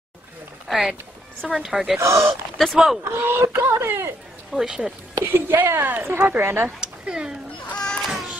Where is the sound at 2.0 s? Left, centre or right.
Right.